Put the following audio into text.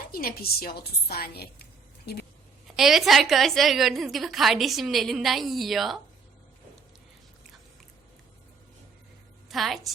Yine pişiyor 30 saniye gibi. Evet arkadaşlar, gördüğünüz gibi kardeşimin elinden yiyor. Tarç.